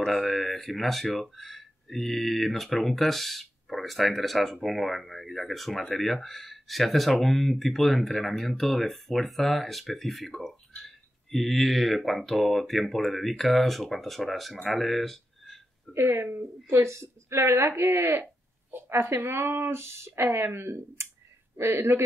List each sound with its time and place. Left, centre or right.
0.0 s speech: centre
15.9 s speech: right